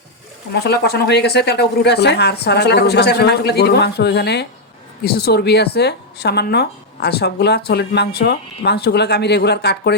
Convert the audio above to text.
মশলা কষানো হয়ে গেছে, তেলটা উপরে উঠে আসছে। হাড় ছাড়া গরুর মাংস এখানে কিছু চর্বি আছে সামান্য, আর সবগুলা সলিড মাংস। মাংসগুলোকে আমি রেগুলার কাট করে।